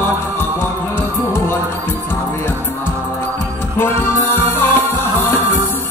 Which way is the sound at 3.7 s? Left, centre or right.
Left.